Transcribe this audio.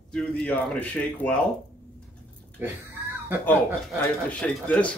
Do the, I'm gonna shake well. Oh, I have to shake this